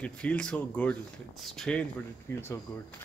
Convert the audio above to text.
It feels so good. It's strange, but it feels so good.